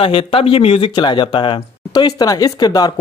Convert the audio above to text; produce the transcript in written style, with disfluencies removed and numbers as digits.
है तब ये म्यूजिक चलाया जाता है। तो इस तरह इस किरदार को।